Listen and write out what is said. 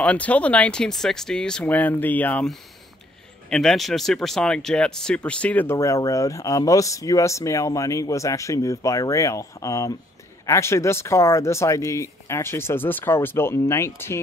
Until the 1960s, when the invention of supersonic jets superseded the railroad, most U.S. mail money was actually moved by rail. Actually, this car, this ID actually says this car was built in